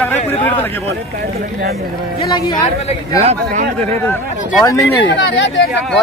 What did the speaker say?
पूरी प्लेट पे लगी बॉल। ये लगी यार। और नहीं है।